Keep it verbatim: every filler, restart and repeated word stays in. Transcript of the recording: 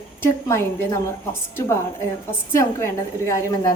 Tech mind നമ്മൾ first first നമുക്ക് വേണ്ട ഒരു കാര്യം എന്താണെന്ന്.